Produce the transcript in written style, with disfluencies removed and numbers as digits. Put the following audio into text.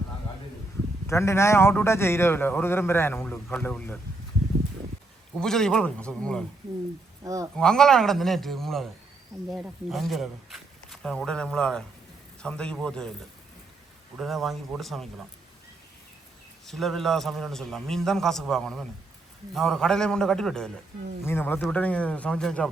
ரெண்டு நியாயம் அவுட் விட்டாச்சு இரவில் ஒரு தரம் பிராயணம் உள்ளு கல்ல உள்ள உப்பு சதி எவ்வளோ போறீங்க சார் முளை? ஓ. உங்கள் அங்கெல்லாம் கிடந்து நேற்று முளை. அஞ்சு. 5 ரூபா. உடனே முளை சந்தைக்கு போக தேவையில்லை, உடனே வாங்கி போட்டு சமைக்கலாம். சிலவில்லா சமையல்னு சொல்லலாம். மீன் தான் காசுக்கு வாங்கணும். என்ன நான் ஒரு கடையில கொண்டு கட்டி விட்டே இல்லை. மீனை வளர்த்து விட்டு நீங்கள் சமைச்சு.